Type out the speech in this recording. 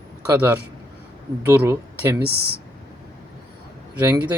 Bu kadar duru, temiz. Rengi de